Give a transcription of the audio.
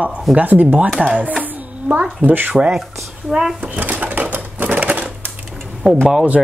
O gato de botas. Do Shrek. O Bowser.